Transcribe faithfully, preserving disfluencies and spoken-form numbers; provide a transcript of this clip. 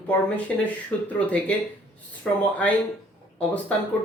ইনফরমেশনের সূত্র থেকে শ্রম আইন অবস্থান।